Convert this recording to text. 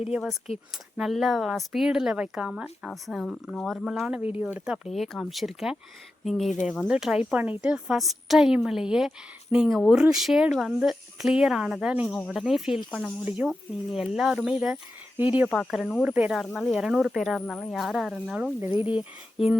வீடியோவை நல்லா ஸ்பீடில் வைக்காமல் நார்மலான வீடியோ எடுத்து அப்படியே காமிச்சிருக்கேன். நீங்கள் இதை வந்து ட்ரை பண்ணிவிட்டு ஃபஸ்ட் டைம்லேயே நீங்கள் ஒரு ஷேட் வந்து கிளியர் ஆனதை நீங்கள் உடனே ஃபீல் பண்ண முடியும். நீங்கள் எல்லாருமே இதை வீடியோ பார்க்குற 100 பேராக இருந்தாலும் 200 பேராக இருந்தாலும் யாராக இருந்தாலும் இந்த வீடியோ.